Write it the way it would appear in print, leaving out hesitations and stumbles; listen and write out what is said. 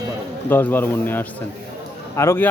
10-12 মন নিয়ে আসছেন। আরও কি?